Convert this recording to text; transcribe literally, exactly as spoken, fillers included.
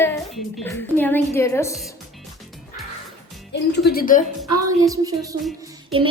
Yana gidiyoruz. Elim çok acıdı. Aa, geçmiş olsun. Yemeği.